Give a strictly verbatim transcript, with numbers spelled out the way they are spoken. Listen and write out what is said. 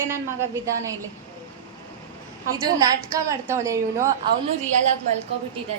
ನನ್ನ ಮಗ ಬಿದ್ದಾನೆ ಇಲ್ಲಿ. ಇದು ನಾಟಕ ಮಾಡ್ತಾವನೆ ಇವನು. ಅವನು ರಿಯಲ್ ಆಗಿ ಮಲ್ಕೊಬಿಟ್ಟಿದ್ದಾನೆ.